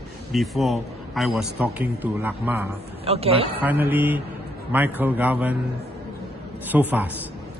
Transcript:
Before I was talking to LACMA, but finally Michael Govan so fast.